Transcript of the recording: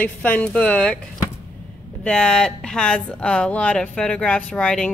Fun book that has a lot of photographs, writing.